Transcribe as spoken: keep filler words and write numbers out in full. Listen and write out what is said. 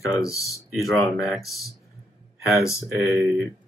Because EdrawMax has a